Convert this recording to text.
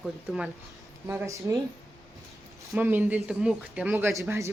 दाखवते तुम्हाला. मगाशी मी मम्मीने दिलं तर मूग, त्या मुगाची भाजी.